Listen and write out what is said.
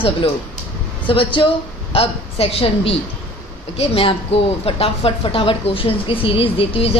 सब लोग। सो बच्चों, अब section B, okay, मैं आपको फटाफट फटाफट क्वेश्चंस की सीरीज देती हुई।